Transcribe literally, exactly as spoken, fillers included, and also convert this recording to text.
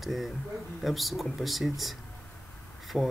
Uh, helps to compensate for.